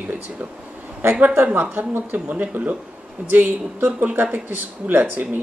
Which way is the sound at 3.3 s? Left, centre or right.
Right.